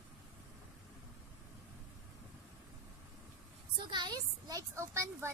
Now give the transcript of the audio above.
So guys, let's open one.